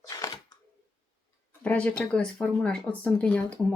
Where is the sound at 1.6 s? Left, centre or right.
Centre.